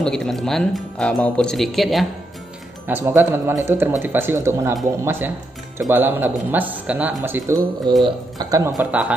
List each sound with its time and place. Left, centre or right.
0.0 s speech: centre
5.9 s speech: centre